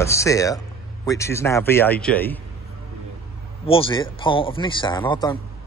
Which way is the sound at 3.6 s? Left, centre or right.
Centre.